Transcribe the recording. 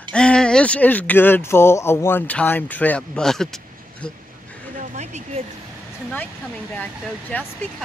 It's good for a one-time trip, but... You know, it might be good tonight coming back, though, just because.